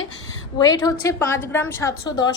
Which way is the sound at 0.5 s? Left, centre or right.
Centre.